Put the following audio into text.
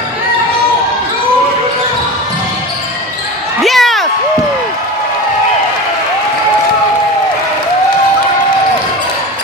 Yes! Woo!